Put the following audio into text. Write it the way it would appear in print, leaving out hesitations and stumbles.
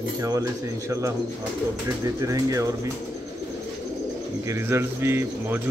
इनके हवाले से इंशाल्लाह हम आपको अपडेट देते रहेंगे और भी इनके रिज़ल्ट्स भी मौजूद।